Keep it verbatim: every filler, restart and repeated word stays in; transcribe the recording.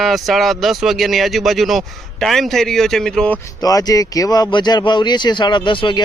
સાડા દસ વાગ્યાની આજુબાજુનો ટાઈમ થઈ રહ્યો છે મિત્રો. તો આજે કેવા બજાર ભાવ રહે છે સાડા દસ વાગ્યા?